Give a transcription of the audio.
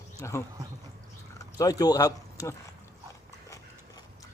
ซอยจุครับ